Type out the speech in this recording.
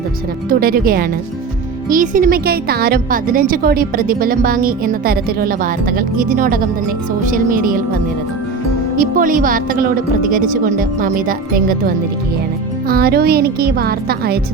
പ്രദർശനം തുടരുകയാണ്. ഈ സിനിമയ്ക്കായി താരം 15 കോടി പ്രതിഫലം വാങ്ങി എന്ന തരത്തിലുള്ള വാർത്തകൾ ഇതിനോടകം തന്നെ സോഷ്യൽ മീഡിയയിൽ വന്നിരുന്നു. ഇപ്പോൾ ഈ വാർത്തകളോട് പ്രതികരിച്ചുകൊണ്ട് മമിത രംഗത്ത് വന്നിരിക്കുകയാണ്. ആരോ എനിക്ക് ഈ വാർത്ത അയച്ചു.